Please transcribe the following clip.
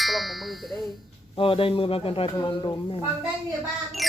กล้องมามือก็ได้ ได้มือบางกันไรประมาณโดมแม่ บางได้เมียบ้าน